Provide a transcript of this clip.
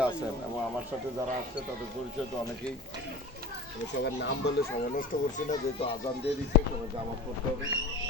আছেন এবং আমার সাথে যারা আসছে তাদের পরিচয় তো অনেকেই, আমি সবার নাম বলে সময় নষ্ট করছি না, যেহেতু আজান দিয়ে দিচ্ছে, সবাই জামাত করতে হবে।